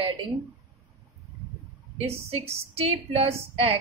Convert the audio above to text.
Adding is 60 plus x.